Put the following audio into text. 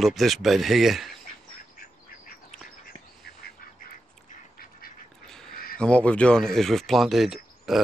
Up this bed here, and what we've done is we've planted